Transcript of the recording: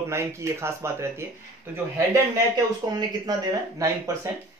9 की ये खास बात रहती है। तो जो head and neck है उसको हमने कितना देना है, 9%।